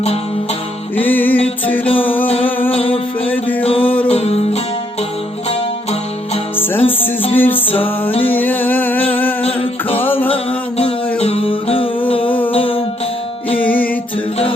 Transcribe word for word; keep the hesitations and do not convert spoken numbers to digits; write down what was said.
İtiraf ediyorum, sensiz bir saniye kalamıyorum. İtiraf.